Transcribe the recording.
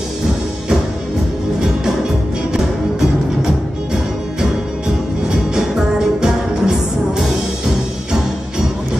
Pari pra canção.